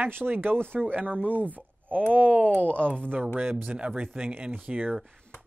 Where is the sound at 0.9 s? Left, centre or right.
Right.